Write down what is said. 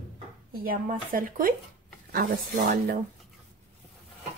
እያማሰልኩኝ አበስለዋለሁ።